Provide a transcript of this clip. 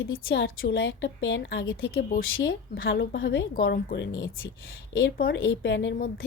দিচ্ছি। আর চুলায় একটা প্যান আগে থেকে বসিয়ে ভালোভাবে গরম করে নিয়েছি। এরপর এই প্যানের মধ্যে